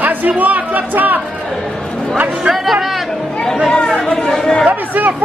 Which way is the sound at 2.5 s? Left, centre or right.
Centre.